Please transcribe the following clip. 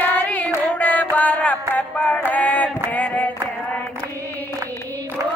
उड़े बर्फ पड़े फिर जाएंगी।